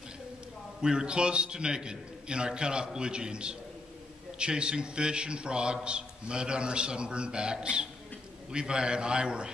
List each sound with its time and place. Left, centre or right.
0.7 s a man's voice: centre